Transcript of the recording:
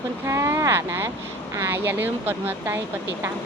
คุณค่ะนะ อย่าลืมกดหัวใจกดติดตาม